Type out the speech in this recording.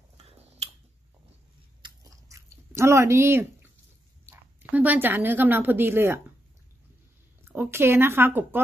อร่อยดี เพื่อนๆจ๋าเนื้อกำลังพอดีเลยอะ โอเคนะคะกบก็